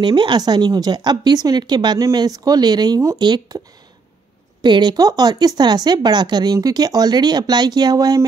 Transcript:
में आसानी हो जाए। अब 20 मिनट के बाद में मैं इसको ले रही हूँ एक पेड़े को और इस तरह से बड़ा कर रही हूँ, क्योंकि ऑलरेडी अप्लाई किया हुआ है।